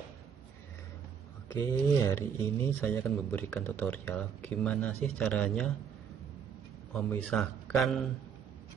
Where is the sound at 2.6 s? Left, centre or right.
Centre.